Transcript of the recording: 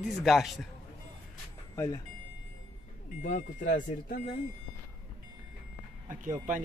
Desgasta. Olha, banco traseiro também. Aqui é o painel.